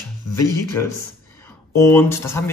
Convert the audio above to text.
Vehicles. Und das haben wir.